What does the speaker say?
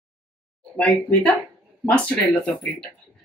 White మీద mustard ఎల్లోతో print.